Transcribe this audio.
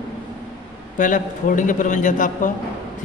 पहला फोल्डिंग के पेपर बन जाता आपका।